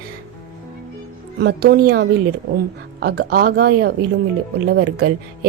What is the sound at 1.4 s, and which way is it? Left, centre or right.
A woman's voice, right.